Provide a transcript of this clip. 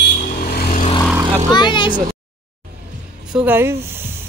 आपको मैं एक चीज़ बता, सो गाइस।